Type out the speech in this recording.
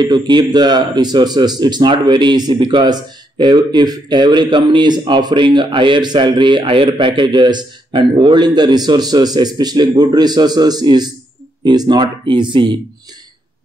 To keep the resources, it's not very easy, because if every company is offering higher salary, higher packages, and holding the resources, especially good resources, is not easy.